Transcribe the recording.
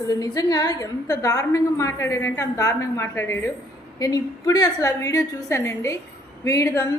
అసలు నిజంగా ఎంత దారుణంగా మాట్లాడాడంటే అంత దారుణంగా మాట్లాడాడు. నేను ఇప్పుడే అసలు ఆ వీడియో చూశానండి. వీడిదంతా.